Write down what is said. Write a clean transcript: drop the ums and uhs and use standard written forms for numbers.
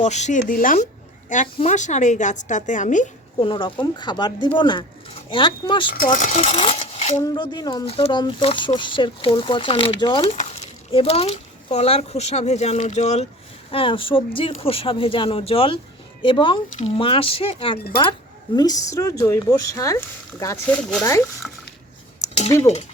বসিয়ে দিলাম। এক মাস আর এই গাছটাতে আমি কোনো রকম খাবার দিব না। এক মাস পর থেকে 15 দিন অন্তর অন্তর সর্ষের খোল পচানো জল এবং কলার খোসা ভেজানো জল, সবজির খোসা ভেজানো জল এবং মাসে একবার মিশ্র জৈব সার গাছের গোড়ায় দিব।